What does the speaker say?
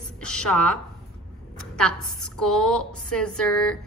Shop, that skull scissor.